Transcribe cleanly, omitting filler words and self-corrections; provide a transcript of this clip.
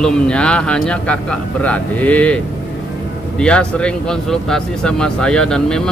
Sebelumnya hanya kakak beradik. Dia sering konsultasi sama saya dan memang.